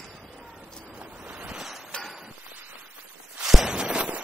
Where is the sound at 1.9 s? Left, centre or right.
Centre.